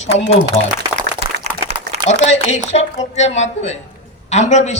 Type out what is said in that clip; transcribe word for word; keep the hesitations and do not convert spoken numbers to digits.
সম্ভব হয়। অর্থাৎ এইসব প্রক্রিয়ার মাধ্যমে আমরা।